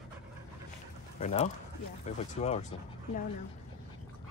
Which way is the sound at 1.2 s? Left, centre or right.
Centre.